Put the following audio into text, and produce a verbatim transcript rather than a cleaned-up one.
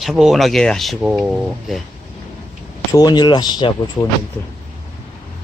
차분하게 하시고, 네. 좋은 일을 하시자고, 좋은 일들.